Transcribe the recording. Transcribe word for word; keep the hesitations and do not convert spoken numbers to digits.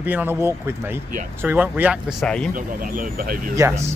Being on a walk with me, Yeah. so he won't react the same. Not got that learned behaviour. Yes.